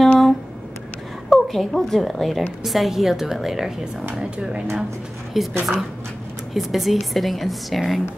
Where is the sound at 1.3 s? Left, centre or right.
Centre.